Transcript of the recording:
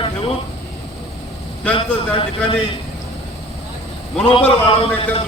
ठेवून त्यांचं त्या ठिकाणी मनोबल वाढवण्याच्या.